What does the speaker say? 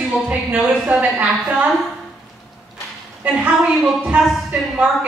You will take notice of and act on, and how you will test and market.